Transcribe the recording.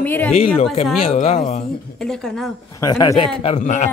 Mire, Hilo, qué miedo daba. Sí, el descarnado. El descarnado.